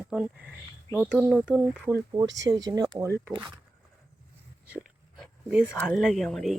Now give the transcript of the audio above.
এখন নতুন নতুন ফুল পড়ছে, ওই জন্য অল্প। বেশ ভাল লাগে আমার এই।